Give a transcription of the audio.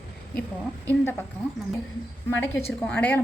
இப்போது இந்த பக்கம் நம்ம மடக்கி வச்சுருக்கோம், அடையாளம்.